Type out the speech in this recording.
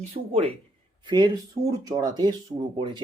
Issue করে ফের সুর চড়াতে শুরু করেছে।